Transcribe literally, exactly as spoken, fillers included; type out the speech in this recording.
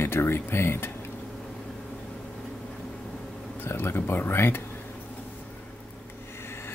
Need to repaint. Does that look about right?